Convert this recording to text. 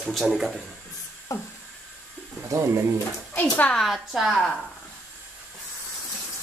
Spucciando i capelli. Oh. Madonna mia. E in faccia!